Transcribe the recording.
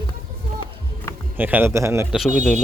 এখানে দেখেন একটা সুবিধা হইলো।